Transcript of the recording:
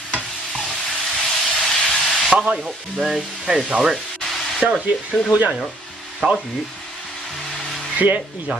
炒好以后，我们开始调味儿，加入些生抽、酱油，少许食盐1小。